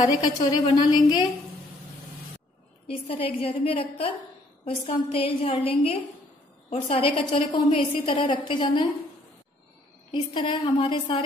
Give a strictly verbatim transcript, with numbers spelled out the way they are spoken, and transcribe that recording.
सारे कचौरे बना लेंगे। इस तरह एक जर में रखकर और इसका हम तेल झाड़ लेंगे और सारे कचौरे को हमें इसी तरह रखते जाना है। इस तरह हमारे सारे।